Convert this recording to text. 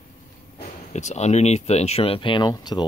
It's underneath the instrument panel to the